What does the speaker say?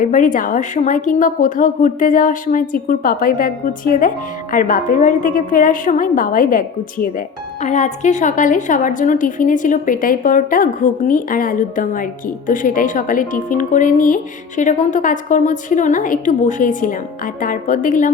বাড়ি যাওয়ার সময় কিংবা কোথাও ঘুরতে যাওয়ার সময় চিকুর পাপাই ব্যাগ গুছিয়ে দেয়, আর বাপের বাড়ি থেকে ফেরার সময় বাবাই ব্যাগ গুছিয়ে দেয়। আর আজকে সকালে সবার জন্য টিফিনে ছিল পেটাই পরোটা, ঘুগনি আর আলুর দম আর কি। তো সেটাই সকালে টিফিন করে নিয়ে সেরকম তো কাজকর্ম ছিল না, একটু বসেই ছিলাম। আর তারপর দেখলাম।